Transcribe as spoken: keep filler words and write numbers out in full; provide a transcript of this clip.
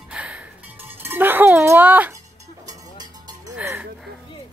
No, wow.